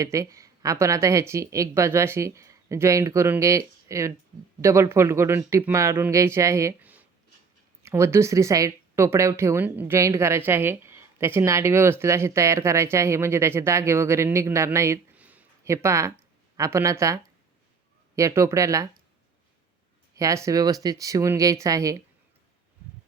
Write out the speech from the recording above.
येते. आपण आता ह्याची एक बाजू अशी जॉईंट करून डबल फोल्ड करून टीप मारून घ्यायची आहे व दुसरी साईड टोपड्यावर ठेवून जॉईंट करायची आहे. त्याची नाडी व्यवस्थित अशी तयार करायची आहे, म्हणजे त्याचे धागे वगैरे निघणार नाहीत. हे पहा, आपण आता या टोपड्याला हे असं व्यवस्थित शिवून घ्यायचं आहे.